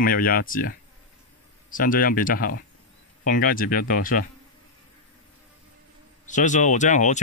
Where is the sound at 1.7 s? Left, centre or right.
Centre.